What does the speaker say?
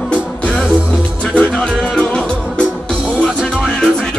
Tetwena leero. Owakinolire.